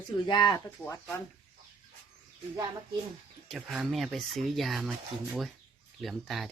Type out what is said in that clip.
ซื้อยาไปกวดก่อน ซื้อยามากิน จะพาแม่ไปซื้อยามากิน โอ้ย เหลื่อมตา